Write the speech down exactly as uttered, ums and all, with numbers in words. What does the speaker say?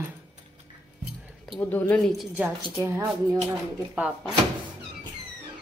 तो वो दोनों नीचे जा चुके हैं, अवनी और अवनी के पापा।